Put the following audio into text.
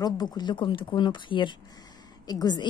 رب كلكم تكونوا بخير. الجزئية.